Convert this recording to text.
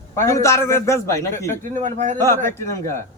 তুমি তো আরেক বেশ ভাই নাকি? ব্যক্তি মানে বাইরে। হ্যাঁ, ব্যক্তি নাম গা।